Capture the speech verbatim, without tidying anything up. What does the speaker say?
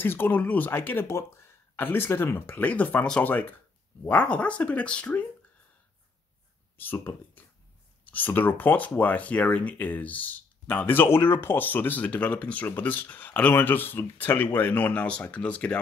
He's going to lose. I get it, but at least let him play the final. So I was like, wow, that's a bit extreme. Super League. So the reports we're hearing is, now these are only reports, so this is a developing story, but this, I don't want to just tell you what I know now so I can just get it out.